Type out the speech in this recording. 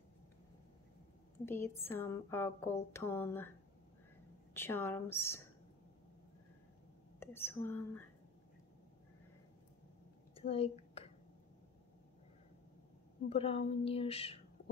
Beads, some gold tone charms. This one, it's like brownish.